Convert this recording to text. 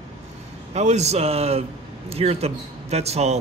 How is here at the Vets Hall?